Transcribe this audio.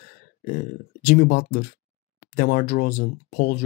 Jimmy Butler, DeMar DeRozan, Paul